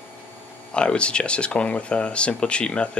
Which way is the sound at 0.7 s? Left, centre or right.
Centre.